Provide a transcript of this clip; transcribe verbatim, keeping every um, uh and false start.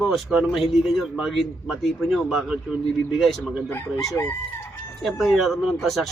Boss, kung ano mahiligan nyo, maging matipo nyo, bakit yung hindi bibigay sa magandang presyo. Siyempre, lahat naman ng transaction.